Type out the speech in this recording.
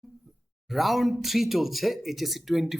Round 3 চলছে HSC 20।